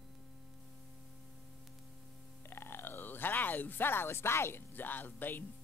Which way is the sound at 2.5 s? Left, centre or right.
Left.